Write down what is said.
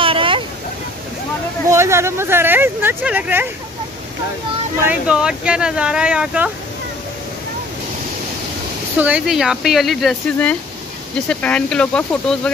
आ रहा है, बहुत ज़्यादा मज़ा आ रहा है, इतना अच्छा लग रहा है। My God, क्या नज़ारा है यहाँ का। सो गाइस, यहाँ पे ये वाली ड्रेसेस हैं जिसे पहन के लोग फोटोज़ वगैरह।